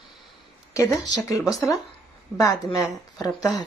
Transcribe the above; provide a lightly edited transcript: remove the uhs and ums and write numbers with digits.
كده شكل البصلة بعد ما فرمتها.